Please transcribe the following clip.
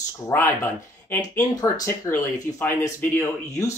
Subscribe button. And in particularly, if you find this video useful,